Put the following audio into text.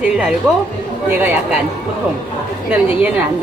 제일 달고 얘가 약간 보통. 그다음에 이제 얘는 안.